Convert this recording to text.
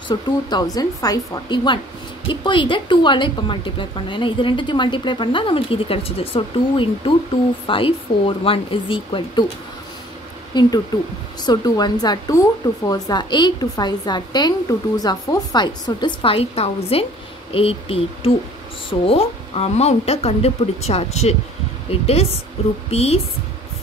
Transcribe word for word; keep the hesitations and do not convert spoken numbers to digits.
So two thousand five forty one. இப்போ இதை டூவால் இப்போ மல்டிப்ளை பண்ணோம். ஏன்னா இது ரெண்டுத்தையும் மல்டிப்ளை பண்ணால் நம்மளுக்கு இது கிடச்சிது. So two into two five four one is equal to into two. So two ones are two, two fours are eight, two fives are ten, two twos are four, five. So it is five thousand eighty two. So அமௌண்ட்டை கண்டுபிடிச்சாச்சு. It is rupees.